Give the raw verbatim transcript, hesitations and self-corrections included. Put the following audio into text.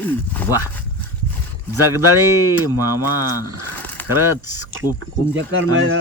वा जगदाळे मामा, खरंच खूप खूप तुमच्या कर्म.